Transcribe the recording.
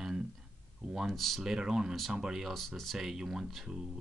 And once later on, when somebody else, let's say you want to